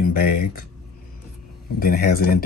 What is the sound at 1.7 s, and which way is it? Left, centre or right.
Speech, left.